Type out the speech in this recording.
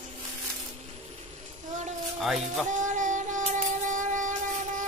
അയ്വ.